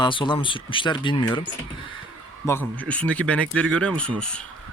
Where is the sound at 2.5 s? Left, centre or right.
Centre.